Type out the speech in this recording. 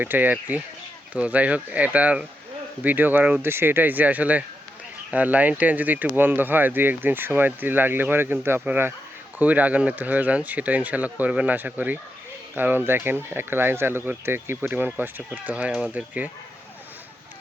এটাই আর কি। তো যাই হোক, এটার ভিডিও করার উদ্দেশ্য এটাই যে আসলে লাইন টাইন যদি একটু বন্ধ হয় দুই একদিন সময় লাগলে পরে কিন্তু আপনারা খুবই রাগান্বিত হয়ে যান, সেটা ইনশাল্লাহ করবেন আশা করি। কারণ দেখেন একটা লাইন চালু করতে কি পরিমাণ কষ্ট করতে হয় আমাদেরকে।